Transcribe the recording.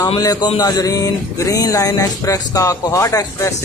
अस्सलाम नाज़रीन, green line express का कोहाट एक्सप्रेस।